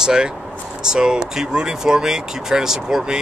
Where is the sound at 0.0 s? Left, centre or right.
Centre.